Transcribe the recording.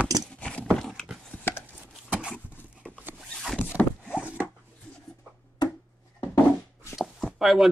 All right, 1,